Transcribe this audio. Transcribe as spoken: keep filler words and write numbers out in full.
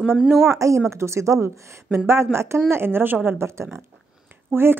وممنوع أي مكدوس يضل من بعد ما أكلنا نرجعه للبرطمان. وهيك.